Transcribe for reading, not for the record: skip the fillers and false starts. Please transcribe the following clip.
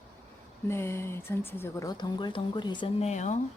네, 전체적으로 동글동글해졌네요.